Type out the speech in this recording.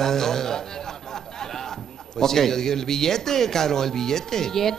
Pues sí, yo dije, el billete, Caro, el billete. Billete.